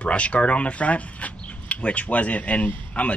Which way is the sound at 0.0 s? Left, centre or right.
Left.